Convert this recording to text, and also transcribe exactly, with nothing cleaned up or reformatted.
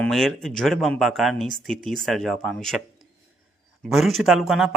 ચોમેર જળબંબાકારની સ્થિતિ સર્જાવા પામી છે. ભરૂચ તાલુકાના.